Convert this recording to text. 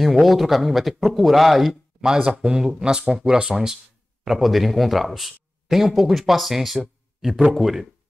Em um outro caminho, vai ter que procurar aí mais a fundo nas configurações para poder encontrá-los. Tenha um pouco de paciência e procure.